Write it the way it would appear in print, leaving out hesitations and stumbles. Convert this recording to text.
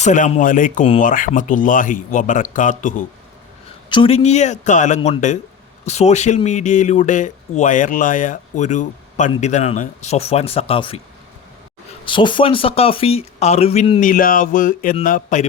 അസ്സലാമു അലൈക്കും വറഹ്മത്തുള്ളാഹി വബറകാതുഹു. ചുരുങ്ങിയ കാലം കൊണ്ട് സോഷ്യൽ മീഡിയയിലൂടെ വൈറലായ ഒരു പണ്ഡിതനാണ് സഫ്വാൻ സഖാഫി. സഫ്വാൻ സഖാഫി അറിവിൻ നിലാവ് എന്ന